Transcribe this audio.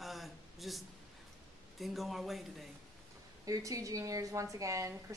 Just didn't go our way today. Your two juniors, once again,